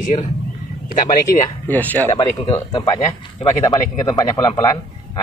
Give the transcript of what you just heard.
Kita balikin ya. Ya, siap. Kita balikin ke tempatnya. Coba kita balikin ke tempatnya pelan-pelan.